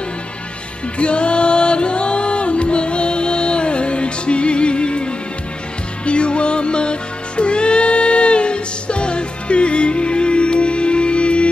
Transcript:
God Almighty, you are my Prince of Peace.